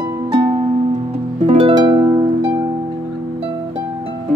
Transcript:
(no speech)